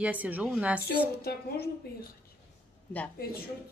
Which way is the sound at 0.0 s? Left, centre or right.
Centre.